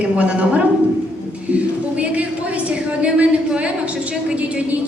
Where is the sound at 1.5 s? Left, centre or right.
Right.